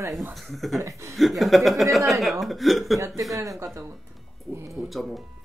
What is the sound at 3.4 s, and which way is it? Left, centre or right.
Speech, right.